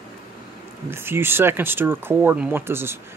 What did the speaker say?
A few seconds to record, and what this is.